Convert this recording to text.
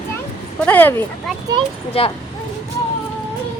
কোথায় যাবি? যা।